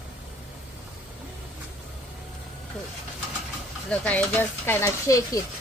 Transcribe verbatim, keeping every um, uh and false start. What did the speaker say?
Look, I just kind of shake it.